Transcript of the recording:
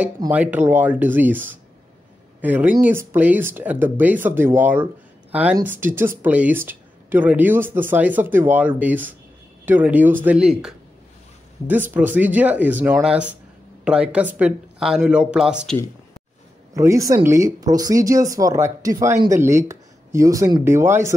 Mitral valve disease. A ring is placed at the base of the valve and stitches placed to reduce the size of the valve base to reduce the leak. This procedure is known as tricuspid annuloplasty. Recently, procedures for rectifying the leak using devices